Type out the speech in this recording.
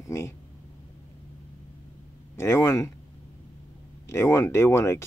Me. They want to.